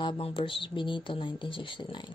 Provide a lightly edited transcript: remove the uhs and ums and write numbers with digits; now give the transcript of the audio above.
Labang versus Benito, 1969.